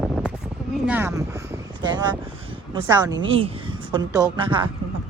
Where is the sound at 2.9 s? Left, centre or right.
Centre.